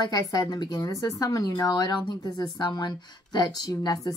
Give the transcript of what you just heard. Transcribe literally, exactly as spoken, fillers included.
Like I said in the beginning, this is someone you know. I don't think this is someone that you necessarily